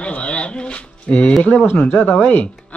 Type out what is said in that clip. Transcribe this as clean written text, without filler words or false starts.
ए एक्लै बस्नुहुन्छ तपाईँ?